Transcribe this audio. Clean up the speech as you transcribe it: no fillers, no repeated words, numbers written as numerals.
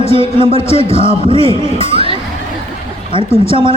एक नंबरचे घाबरे. आणि तुमच्या मनात.